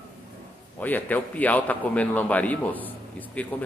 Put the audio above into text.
Olha, até o piau tá comendo lambari, moço. Isso porque come.